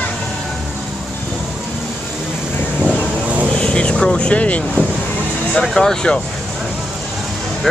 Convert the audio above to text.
She's crocheting at a car show.